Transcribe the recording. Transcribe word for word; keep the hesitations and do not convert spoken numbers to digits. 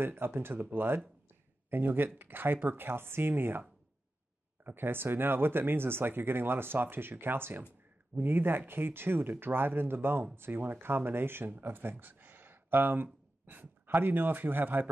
Up into the blood, and you'll get hypercalcemia. Okay, so now what that means is like you're getting a lot of soft tissue calcium. We need that K two to drive it into the bone. So you want a combination of things. Um, how do you know if you have hypercalcemia?